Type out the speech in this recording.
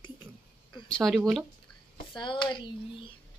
Sorry बोलो। Sorry.